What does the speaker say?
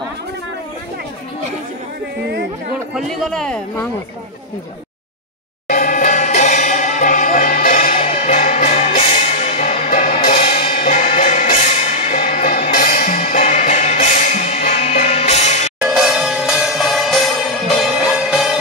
ଗୋଡ଼ ଖୋଲି ଗଲେ ମା।